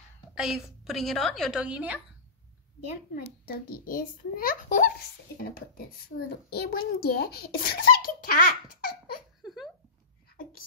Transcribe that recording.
Are you putting it on your doggy now? Yep, my doggy is now. Oops! I'm gonna put this little ear one, yeah. It looks like a cat. A